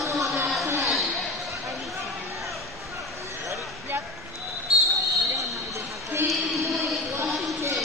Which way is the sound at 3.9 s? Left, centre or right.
Right.